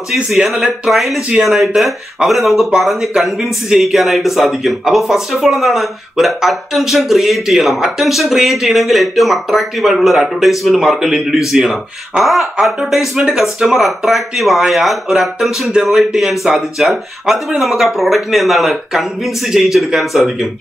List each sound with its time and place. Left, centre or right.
0.1 s a man's voice: centre
12.1 s speech: centre
12.6 s a man's voice: centre